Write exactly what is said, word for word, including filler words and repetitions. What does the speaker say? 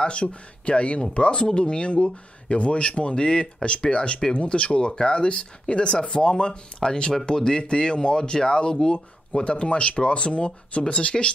Que aí no próximo domingo eu vou responder as, as perguntas colocadas e dessa forma a gente vai poder ter um maior diálogo, um contato mais próximo sobre essas questões.